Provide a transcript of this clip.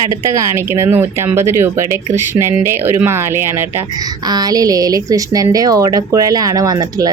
അടുത്ത കാണിക്കുന്നത് 150 രൂപയുടെ കൃഷ്ണന്റെ ഒരു മാലയാണ് കേട്ടോ. ആലിലയിൽ കൃഷ്ണന്റെ ഓടക്കുഴലാണ് വന്നിട്ടുള്ളത്.